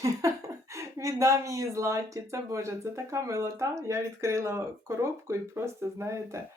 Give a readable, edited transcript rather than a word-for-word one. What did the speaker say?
Віддам її Златі. Це, Боже, це така милота. Я відкрила коробку і просто, знаєте,